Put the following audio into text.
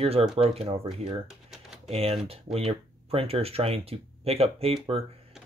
Gears are broken over here, and when your printer is trying to pick up paper,